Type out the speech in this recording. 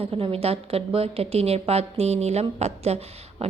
এখন আমি দাঁত কাটবো। একটা টিনের পাত নিয়ে নিলাম, পাতটা।